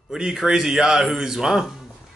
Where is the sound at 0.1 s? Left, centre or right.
Centre.